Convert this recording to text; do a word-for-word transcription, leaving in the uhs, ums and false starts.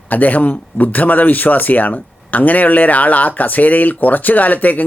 അദ്ദേഹം ബുദ്ധമത വിശ്വാസിയാണ്. അങ്ങനെയുള്ള ഒരാൾ ആ കസേരയിൽ കുറച്ചു കാലത്തേക്ക്.